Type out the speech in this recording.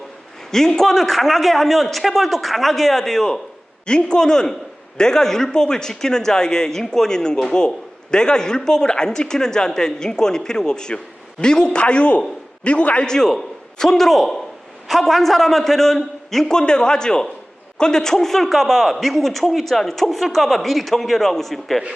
인권을 강하게 하면 체벌도 강하게 해야 돼요. 인권은 내가 율법을 지키는 자에게 인권이 있는 거고 내가 율법을 안 지키는 자한테 인권이 필요가 없이요. 미국 봐요. 미국 알지요? 손들어 하고 한 사람한테는 인권대로 하지요. 그런데 총 쏠까봐, 미국은 총 있지 않아요? 총 쏠까봐 미리 경계를 하고 있어요. 이렇게.